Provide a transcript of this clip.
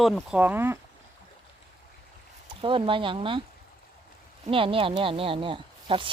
ต้นของ เขาเอิ้นว่าหยังนะ เนี่ย ผัก